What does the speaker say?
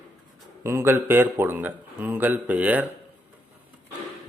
உங்கள் பெயர் போடுங்க. உங்கள் பெயர்.